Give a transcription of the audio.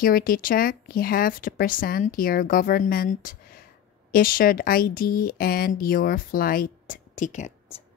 Security check, you have to present your government issued ID and your flight ticket.